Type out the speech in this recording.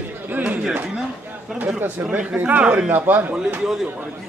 Έφτασε μέχρι Φλώρινα πάνω. Πολύ διόδιο.